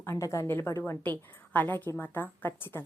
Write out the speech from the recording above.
అండగా నిలబడు అంటే అలాగే మాత, ఖచ్చితంగా.